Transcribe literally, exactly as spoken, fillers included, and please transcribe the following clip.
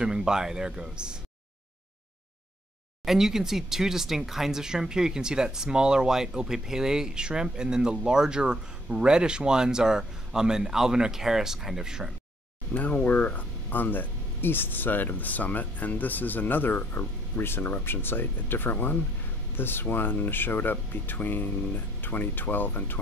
Swimming by, there it goes. And you can see two distinct kinds of shrimp here. You can see that smaller white Opepele shrimp, and then the larger reddish ones are um, an Alvinocaris kind of shrimp. Now we're on the east side of the summit, and this is another recent eruption site, a different one. This one showed up between twenty twelve and